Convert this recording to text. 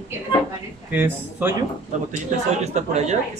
Que es soyu, la botellita de soyu está por allá.